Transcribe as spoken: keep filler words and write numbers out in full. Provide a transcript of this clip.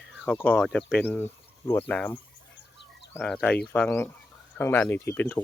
เขาก็จะเป็นลวดหนาม อ่าแต่อีกฝั่งข้างด้านนี้ที่เป็นถุง